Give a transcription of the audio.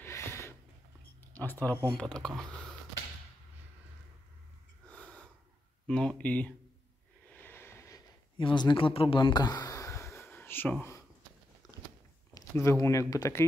А стара помпа така. Ну і возникла проблемка, що двигун якби такий.